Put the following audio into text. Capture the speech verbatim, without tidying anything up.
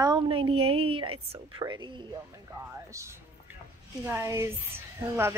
twelve ninety-eight. It's so pretty. Oh my gosh. You guys, I love it.